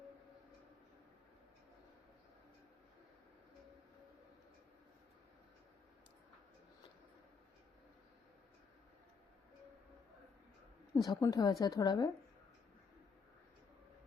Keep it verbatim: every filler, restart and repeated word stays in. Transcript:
झाकून ठेवायचं आहे थोडा वेळ.